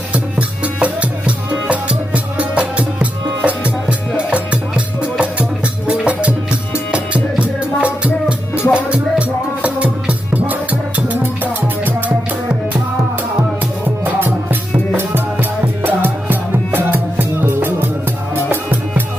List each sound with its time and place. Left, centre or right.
0.1 s music: right
5.9 s music: right
14.0 s music: right